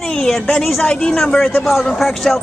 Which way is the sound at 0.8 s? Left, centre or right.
Centre.